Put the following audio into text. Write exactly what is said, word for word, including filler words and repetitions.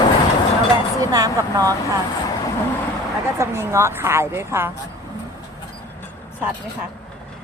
มาแวะซื้อน้ำกับน้องค่ะ แล้วก็จะมีเงาะขายด้วยค่ะ ชัดไหมคะ?